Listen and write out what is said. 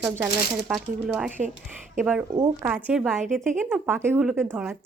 সব জানলার ধারে পাখিগুলো আসে, এবার ও কাচের বাইরে থেকে না পাখিগুলোকে ধরাচ্ছে।